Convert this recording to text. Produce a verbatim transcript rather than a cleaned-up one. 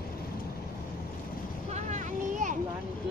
हाँ हाँ नहीं है।